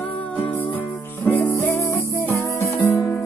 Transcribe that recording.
Siempre será.